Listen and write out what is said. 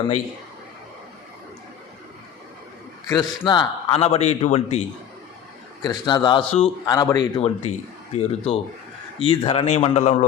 కృష్ణ అనబడేటువంటి, కృష్ణదాసు అనబడేటువంటి పేరుతో ఈ ధరణి మండలంలో.